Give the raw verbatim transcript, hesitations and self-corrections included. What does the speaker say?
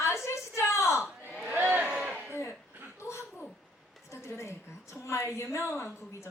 아쉬우시죠? 네. 또 한 곡 부탁드려도 될까요? 정말 유명한 곡이죠.